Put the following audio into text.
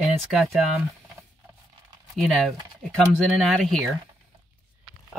And it's got, you know, it comes in and out of here.